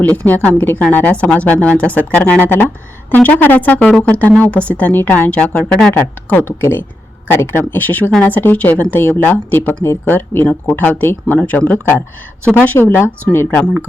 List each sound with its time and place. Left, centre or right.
0.0 s speech: left
5.3 s speech: centre
5.9 s speech: left
13.3 s speech: left